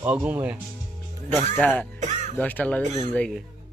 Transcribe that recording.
অঘুমে 10টার লগে ঘুম যাই।